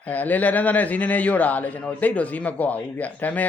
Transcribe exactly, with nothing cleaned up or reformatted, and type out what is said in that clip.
အဲအလယ်အလတ်တန်းစားနဲ့ဈေးနည်းနည်းလျော့တာကလည်းကျွန်တော်သိပ်တော့ဈေးမကွာဘူးဗျ။ဒါပေမဲ့